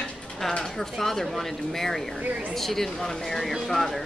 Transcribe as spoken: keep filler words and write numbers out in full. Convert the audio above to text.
Uh, her father wanted to marry her, and she didn't want to marry her father.